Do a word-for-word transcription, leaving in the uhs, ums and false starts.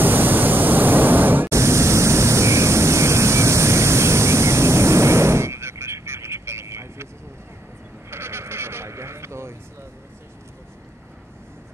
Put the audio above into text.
Ay, sí, eso es. Allá estoy.